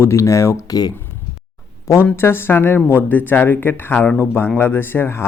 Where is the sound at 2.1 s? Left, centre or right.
Left.